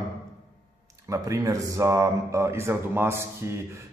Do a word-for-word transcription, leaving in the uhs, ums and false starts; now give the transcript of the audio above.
Na primjer za izradu maski.